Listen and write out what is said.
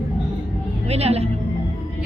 เฮ้ยแล้วแหละ